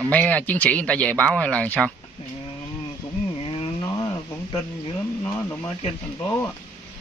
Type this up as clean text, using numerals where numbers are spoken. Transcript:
Mấy chiến sĩ người ta về báo hay là sao? Cũng nó cũng tin dữ lắm, nó ở trên thành phố.